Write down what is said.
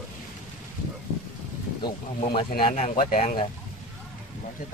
Đủ mua mà xin ăn quá trời ăn rồi.